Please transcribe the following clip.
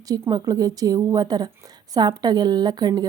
ಚಿಕ್ಕ ಮಕ್ಳಿಗೆ ಹೂವು ಥರ ಸಾಫ್ಟಾಗೆಲ್ಲ ಕಣ್ಣಿಗೆ.